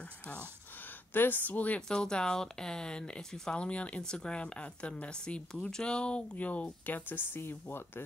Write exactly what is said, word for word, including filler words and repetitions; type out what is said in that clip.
Oh. This will get filled out, and if you follow me on Instagram at the Messy Bujo, you'll get to see what this